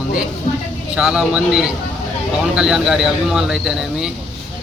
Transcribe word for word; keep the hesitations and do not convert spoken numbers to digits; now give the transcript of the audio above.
ఉంది. చాలామంది పవన్ కళ్యాణ్ గారి అభిమానులు అయితేనేమి.